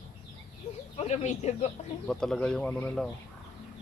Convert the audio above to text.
Puro may dugo. Iba talaga yung ano nila oh.